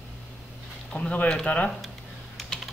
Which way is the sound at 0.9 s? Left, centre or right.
Left.